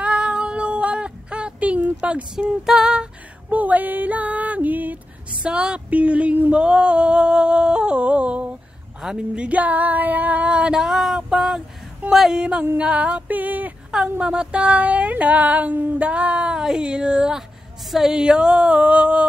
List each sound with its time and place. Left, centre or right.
0.0 s female singing: right
2.0 s speech: right
2.6 s speech: centre
3.4 s music: right
5.3 s speech: centre
11.1 s a sound: centre
12.1 s speech: centre
12.7 s a sound: right
13.9 s speech: centre